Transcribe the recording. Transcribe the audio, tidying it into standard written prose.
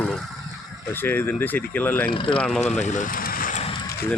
പക്ഷേ ഇതിന്റെ ശരിക്കുള്ള ലെങ്ത്ത് കാണണമെന്നുണ്ടെങ്കിൽ.